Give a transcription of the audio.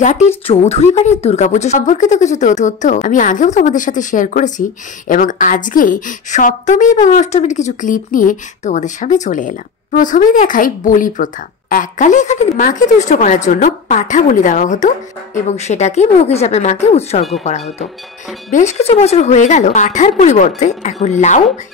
বিরাটির চৌধুরী বাড়ির দুর্গাপুজো সম্পর্কিত কিছু তথ্য আমি আগেও তোমাদের সাথে শেয়ার করেছি এবং আজকে সপ্তমী এবং অষ্টমীর কিছু ক্লিপ নিয়ে তোমাদের সামনে চলে এলাম। প্রথমে দেখাই বলি প্রথা। এককালে এখানে মাকে তুষ্ট করার জন্য পাঠা বলি দেওয়া হতো এবং সেটাকে ভোগ হিসাবে মাকে উৎসর্গ করা হতো। বেশ কিছু বছর হয়ে গেল পাঠার পরিবর্তে এখন লাউ।